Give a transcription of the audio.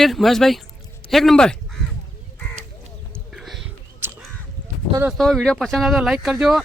મહેશભાઈ, એક નંબર. તો દોસ્તો, વિડીયો પસંદ આવે તો લાઈક કરજો.